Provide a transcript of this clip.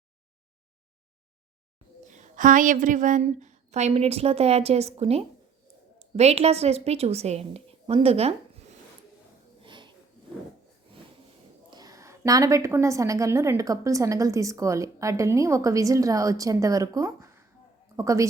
Hi everyone, 5 మినిట్స్లో తయారు చేసుకునే weight loss recipe చూసేయండి. ముందుగా నానబెట్టుకున్న శనగలను 2 కప్పులు శనగలు తీసుకోవాలి. వాటిల్ని ఒక విజిల్ వచ్చేంత వరకు ఒక విజిల్.